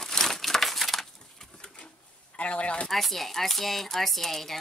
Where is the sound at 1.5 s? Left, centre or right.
Centre.